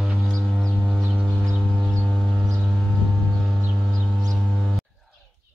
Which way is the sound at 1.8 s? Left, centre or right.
Right.